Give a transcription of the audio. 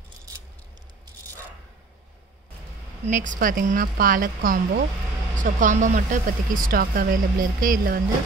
Next பார்த்திங்கன்னா palak combo. So combo மட்டும் இப்போதைக்கு ஸ்டாக் அவைலபிள் இருக்குது. இதில் வந்து